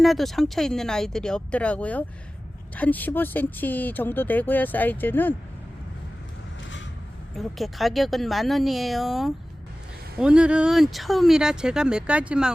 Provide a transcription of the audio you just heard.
하나도 상처 있는 아이들이 없더라고요. 한 15cm 정도 되고요. 사이즈는 이렇게 가격은 10,000원이에요. 오늘은 처음이라 제가 몇 가지만.